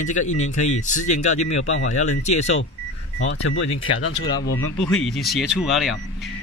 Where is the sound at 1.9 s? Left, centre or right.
Centre.